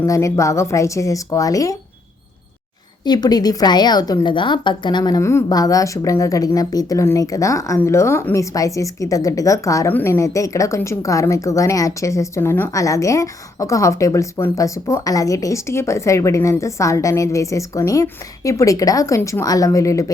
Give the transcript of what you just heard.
అనేది బాగా ఫ్రై చేసేసుకోవాలి. ఇప్పుడు ఇది ఫ్రై అవుతుండగా పక్కన మనం బాగా శుభ్రంగా కడిగిన పీతలు ఉన్నాయి కదా, అందులో మీ స్పైసెస్కి తగ్గట్టుగా కారం, నేనైతే ఇక్కడ కొంచెం కారం ఎక్కువగానే యాడ్ చేసేస్తున్నాను. అలాగే ఒక half table spoon పసుపు, అలాగే టేస్ట్కి సరిపడినంత సాల్ట్ అనేది వేసేసుకొని ఇప్పుడు ఇక్కడ కొంచెం అల్లం వెల్లుల్లి.